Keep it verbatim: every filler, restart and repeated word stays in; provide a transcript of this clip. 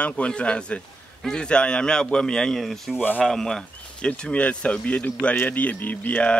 Nkontena ase nti sɛ Anyame aboa me yɛanyɛ nsu wɔ ha mu a, yɛtumi yɛsa obi yɛde guare, yɛde yɛ biribiara.